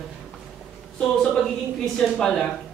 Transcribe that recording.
So sa pagiging Christian pala,